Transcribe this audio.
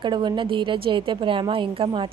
అక్కడ ఉన్న ధీరజ్ అయితే ప్రేమ ఇంకా.